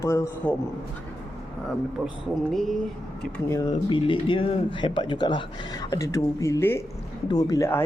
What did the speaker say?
Maple Home. Maple Home ni dia punya bilik dia hebat jugalah. Ada dua bilik, dua bilik.